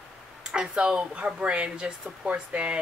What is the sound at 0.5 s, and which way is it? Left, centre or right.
Speech, centre.